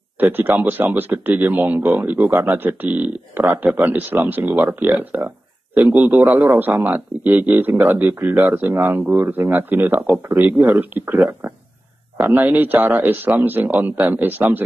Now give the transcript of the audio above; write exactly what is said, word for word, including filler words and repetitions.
Jadi kampus-kampus gede nggih monggo, iku karena jadi peradaban Islam sing luar biasa. Sing kultural ora usah mati. Kiai-kiai sing ora gelar, sing nganggur, sing ngajine sak kober iki harus digerakkan. Karena ini cara Islam sing on time, Islam sing.